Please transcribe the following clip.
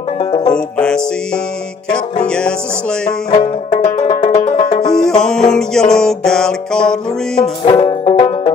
Old Massey kept me as a slave. He owned a yellow galley called Lorena.